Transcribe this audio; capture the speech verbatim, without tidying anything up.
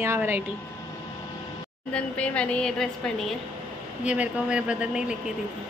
यहाँ वैरायटी। रक्षाबंधन पे मैंने ये ड्रेस पहनी है, ये मेरे को मेरे ब्रदर ने ही लेके दी थी।